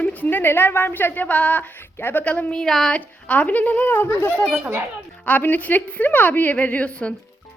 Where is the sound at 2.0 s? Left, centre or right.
Left.